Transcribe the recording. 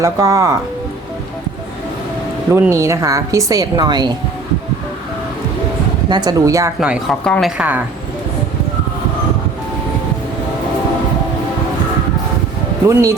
แล้วก็ รุ่นนี้นะคะ พิเศษหน่อย น่าจะดูยากหน่อยขอกล้องเลยค่ะ รุ่นนี้